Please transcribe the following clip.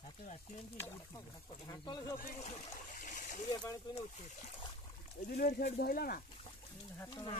ଧଇଲା ନା।